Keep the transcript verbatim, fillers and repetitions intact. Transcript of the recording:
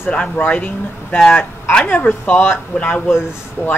That I'm writing that I never thought when I was like.